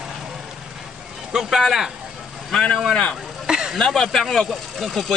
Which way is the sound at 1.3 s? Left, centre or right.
Centre.